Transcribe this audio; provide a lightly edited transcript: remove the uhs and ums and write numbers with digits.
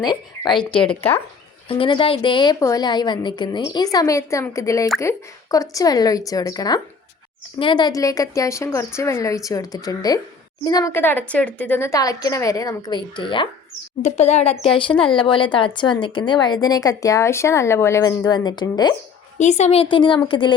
വഴറ്റിയെടുക്കാം. അങ്ങനെ ഇതാ ഇതേപോലെ ആയി വന്നിരിക്കുന്നത്. ഈ സമയത്ത് നമുക്കിതിലേക്ക് കുറച്ച് വെള്ളം ഒഴിച്ച് കൊടുക്കണം. ഇങ്ങനെ ഇതാ ഇതിലേക്ക് അത്യാവശ്യം കുറച്ച് വെള്ളം ഒഴിച്ച് കൊടുത്തിട്ടുണ്ട്. ഇനി നമുക്കിത് അടച്ചെടുത്ത് ഇതൊന്ന് തിളയ്ക്കണ വരെ നമുക്ക് വെയിറ്റ് ചെയ്യാം. ഇതിപ്പോൾ ഇതാ അവിടെ അത്യാവശ്യം നല്ലപോലെ തിളച്ച് വന്നിരിക്കുന്നത്. വഴുതനയൊക്കെ അത്യാവശ്യം നല്ലപോലെ വെന്ത് വന്നിട്ടുണ്ട്. ഈ സമയത്ത് ഇനി നമുക്കിതിലേക്ക്